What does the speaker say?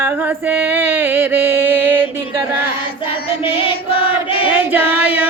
હશે રે. દીકરા સાતમે કોટે જય.